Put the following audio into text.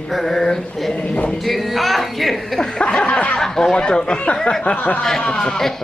Birthday to you. Oh, watch out.